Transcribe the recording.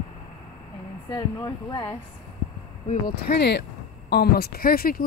And instead of northwest, we will turn it almost perfectly.